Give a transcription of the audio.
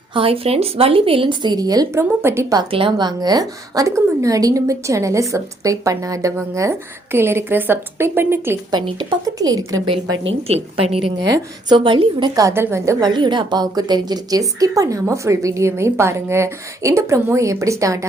Hi friends, Vallivelan serial promo பற்றி பார்க்கலாம் வாங்க. அதுக்கு முன்னாடி நம்ம சேனலை சப்ஸ்கிரைப் பண்ணாதவங்க கீழே இருக்கிற சப்ஸ்கிரைப் பண்ண கிளிக் பண்ணிவிட்டு பக்கத்தில் இருக்கிற பெல் பட்டனையும் கிளிக் பண்ணிடுங்க. ஸோ வள்ளியோட காதல் வந்து வள்ளியோட அப்பாவுக்கு தெரிஞ்சிருச்சு. ஸ்கிப் பண்ணாமல் ஃபுல் வீடியோவையும் பாருங்கள். இந்த ப்ரொமோ எப்படி ஸ்டார்ட்